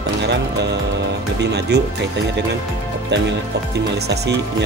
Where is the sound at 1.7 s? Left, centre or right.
Right.